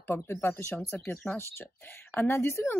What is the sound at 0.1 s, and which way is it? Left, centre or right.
Speech, left.